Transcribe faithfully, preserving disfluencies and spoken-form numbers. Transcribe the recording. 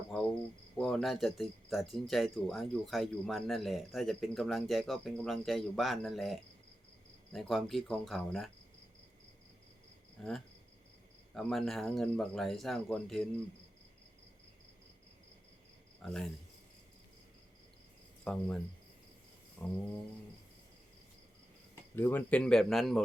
เขาก็น่าจะตัดสินใจถูกอ่ะอยู่ใครอยู่มันนั่นแหละ ถ้าจะเป็นกำลังใจก็เป็นกำลังใจอยู่บ้านนั่นแหละ ในความคิดของเขานะ ฮะ เอามันหาเงินบักไหลสร้างคอนเทนต์ อะไรเนี่ย ฟังมัน อ๋อ หรือมันเป็นแบบนั้นหมด